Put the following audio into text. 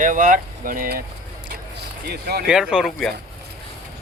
વાર ગણે. 1300 રૂપિયા.